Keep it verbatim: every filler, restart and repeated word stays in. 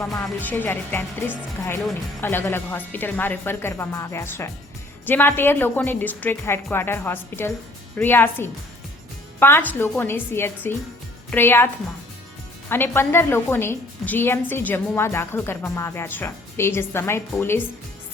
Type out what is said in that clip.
આવી છે, જ્યારે તેત્રીસ ઘાયલોને અલગ અલગ હોસ્પિટલમાં રેફર કરવામાં આવ્યા છે, જેમાં તેર લોકોને district headquarter hospital રિયાસીમાં, પાંચ લોકોને સીએચસી ટ્રેયાથમાં અને પંદર લોકોને જીએમસી જમ્મુમાં દાખલ કરવામાં આવ્યા છે. તે જ સમયે પોલીસ.